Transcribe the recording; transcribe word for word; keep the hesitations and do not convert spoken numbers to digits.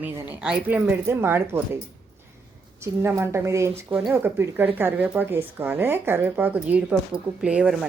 మీదనే. High flame పెడితే మాడిపోతాయి. చిన్న మంట మీద వేయించుకొని ఒక పిడికడు కరివేపాకు వేసుకోవాలి. కరివేపాకు జీడిపప్పుకు ఫ్లేవర్.